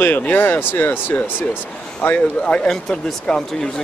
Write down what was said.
Yes. I entered this country using.